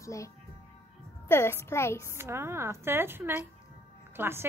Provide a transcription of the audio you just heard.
First place. Ah, third for me. Classic.